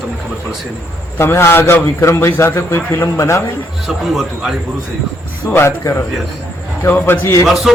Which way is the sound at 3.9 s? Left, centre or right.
Centre.